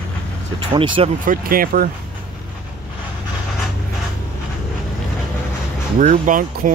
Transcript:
It's a 27-foot camper. Rear bunk corner.